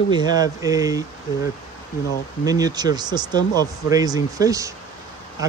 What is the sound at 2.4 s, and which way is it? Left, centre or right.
Speech, centre.